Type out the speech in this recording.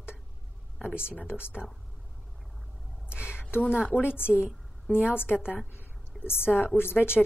Aby si ma dostal. Tu na ulici Njálsgata sa už zvečer.